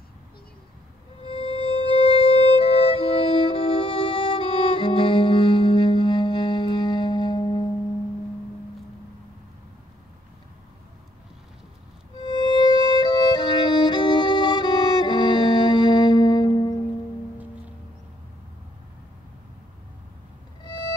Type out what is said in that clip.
(no speech)